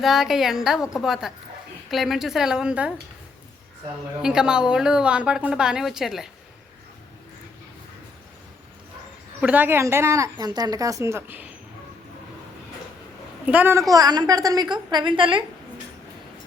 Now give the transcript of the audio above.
దాకా ఎండ ఉక్కబోత. క్లైమేట్ చూసారు ఎలా ఉందో. ఇంకా మా వాళ్ళు వాన పడకుండా బాగానే వచ్చారులే. ఇప్పుడు దాకా ఎండేనా, ఎంత ఎండ కాసిందో. ఇందా అనుకో అన్నం పెడతాను మీకు ప్రవీణ్ తల్లి.